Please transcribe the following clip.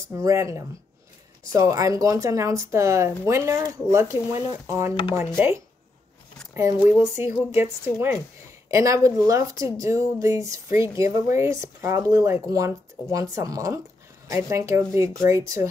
Random. So I'm going to announce the winner, lucky winner, on Monday. And we will see who gets to win. And I would love to do these free giveaways probably like once a month. I think it would be great to